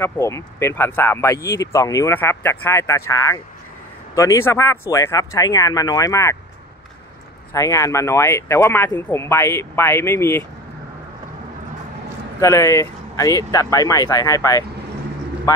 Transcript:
ครับผมเป็นผัน3ใบ22 นิ้วนะครับ จากค่ายตาช้าง ตัวนี้สภาพสวยครับ ใช้งานมาน้อยมาก ใช้งานมาน้อย แต่ว่ามาถึงผมใบไม่มี ก็เลยอันนี้จัดใบใหม่ใส่ให้ไป